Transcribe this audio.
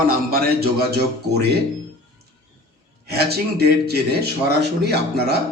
নাম্বারে যোগাযোগ করে হ্যাচিং ডেট জেনে সরাসরি আপনারা।